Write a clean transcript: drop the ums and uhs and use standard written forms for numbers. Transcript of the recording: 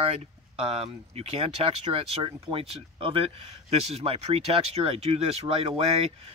You can texture at certain points of it. This is my pre-texture. I do this right away.